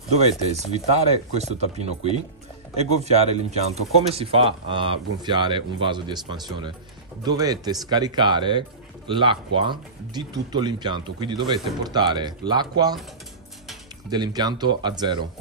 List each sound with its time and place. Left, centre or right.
0.5 s speech: centre
14.1 s speech: centre